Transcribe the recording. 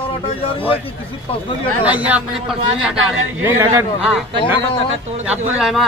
हटाई जा रही है कि किसी पर्सनली हटा? नहीं, ये अपने पर्सनली हटा रहे हैं। नहीं, नगर हाँ, अब्दुल रहमान।